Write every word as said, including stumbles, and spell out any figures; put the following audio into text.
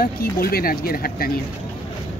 কি বলবেন আজকের হাটটা নিয়ে?